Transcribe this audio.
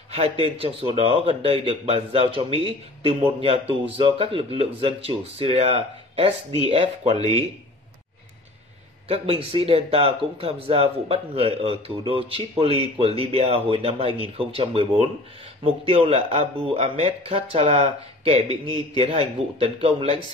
Hai tên trong số đó gần đây được bàn giao cho Mỹ từ một nhà tù do các lực lượng dân chủ Syria SDF quản lý. Các binh sĩ Delta cũng tham gia vụ bắt người ở thủ đô Tripoli của Libya hồi năm 2014. Mục tiêu là Abu Ahmed Khattala, kẻ bị nghi tiến hành vụ tấn công lãnh sự.